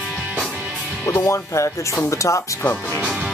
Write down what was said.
With a one package from the Topps Company.